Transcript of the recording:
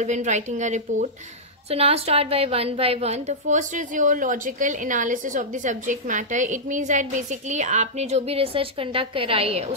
In writing a report. So now start by one by one. The first is your logical analysis of the subject matter. It means that basically आपने जो भी research conduct कराई है,